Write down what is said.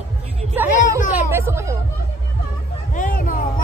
You get me? Tell him we was just messing with him. Hell no.